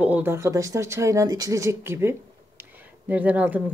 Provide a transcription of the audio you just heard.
Oldu arkadaşlar. Çayla içilecek gibi. Nereden aldığımı